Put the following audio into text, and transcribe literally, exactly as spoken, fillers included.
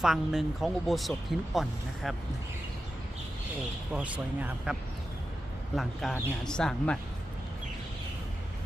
ฝั่งหนึ่งของอุโบสถหินอ่อนนะครับ โอ้ก็สวยงามครับ หลังการงานสร้างมาก